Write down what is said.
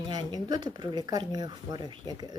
Анекдоти про лікарню і хворих, як